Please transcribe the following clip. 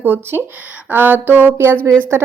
করছি। তো পেঁয়াজ বেরেস্তাটা।